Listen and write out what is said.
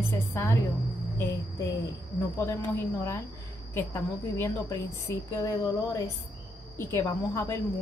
Necesario, no podemos ignorar que estamos viviendo principio de dolores y que vamos a ver.